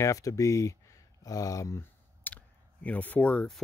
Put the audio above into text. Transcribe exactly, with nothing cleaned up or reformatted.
Have to be, um, you know, four,